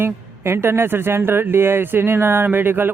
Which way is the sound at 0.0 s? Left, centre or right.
Right.